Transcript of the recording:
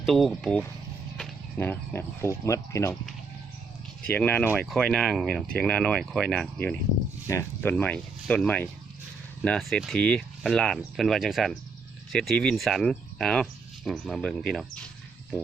ตู้ก็ปลูก นะปลูกหมดพี่น้อง เถียงนาน้อยค่อยนางพี่น้องเถียงนาน้อยค่อยนางอยู่นี่นะต้นไม้ต้นไม้ นะเศรษฐีพันล้านเพิ่นว่าจังซั่นเศรษฐีวินสันเอา มาเบิ่งพี่น้อง